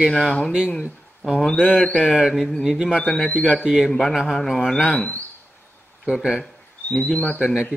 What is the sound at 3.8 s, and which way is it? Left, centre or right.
A man's voice, centre.